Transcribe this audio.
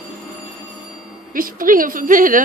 Vi springer förbi den.